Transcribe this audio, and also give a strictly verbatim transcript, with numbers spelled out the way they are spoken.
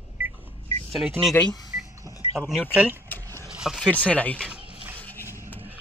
चलो इतनी गई, अब न्यूट्रल, अब फिर से राइट।